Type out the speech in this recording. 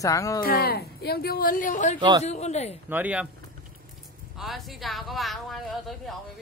Sáng. Thề, em tiêu vấn em ơi. Rồi. Nói đi em. Xin chào các bạn, hôm nay giới thiệu về.